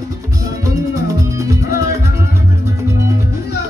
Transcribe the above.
Ṣàngó nílà o.